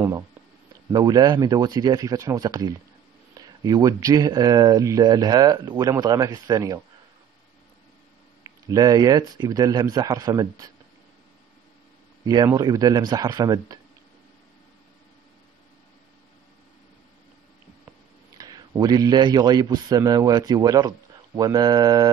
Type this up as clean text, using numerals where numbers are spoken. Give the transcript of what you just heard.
مولاه من ذوات الياء في فتح وتقليل. يوجه الهاء الأولى مدغمة في الثانية. لايات إبدال الهمزة حرف مد. يامر إبدال الهمزة حرف مد. ولله غيب السماوات والأرض وما.